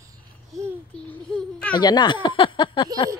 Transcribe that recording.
Hindi. Ayan na.